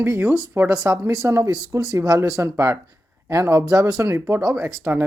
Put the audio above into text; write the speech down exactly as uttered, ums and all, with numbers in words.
Be used for the submission of school's evaluation part and observation report of external.